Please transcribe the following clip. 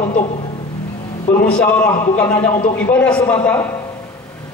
Untuk bermusyawarah bukan hanya untuk ibadah semata.